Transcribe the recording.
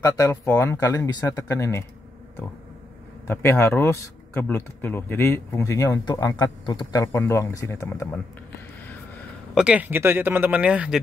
Angkat telepon, kalian bisa tekan ini. Tuh. Tapi harus ke Bluetooth dulu. Jadi fungsinya untuk angkat tutup telepon doang di sini, teman-teman. Oke, gitu aja teman-teman ya. Jadi